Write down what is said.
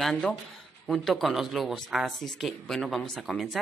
Junto con los globos. Así es que, bueno, vamos a comenzar.